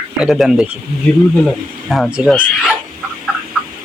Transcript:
এটা দেন দেখি। জিরো দিলাম। হ্যাঁ, জিরো আছে।